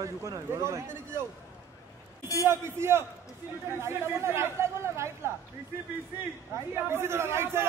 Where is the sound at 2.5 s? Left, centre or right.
Right.